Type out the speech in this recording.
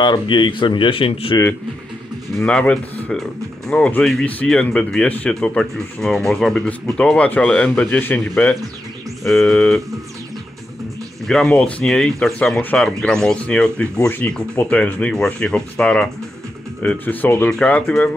Sharp GXM10 czy nawet no, JVC NB200, to tak już no, można by dyskutować, ale NB10B gra mocniej, tak samo Sharp gra mocniej od tych głośników potężnych, właśnie Hopstara czy Sodelka. Tyle.